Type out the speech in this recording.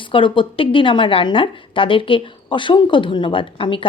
করো প্রত্যেক দিন আমার রান্নার, তাদেরকে অসংখ্য ধন্যবাদ। আমি।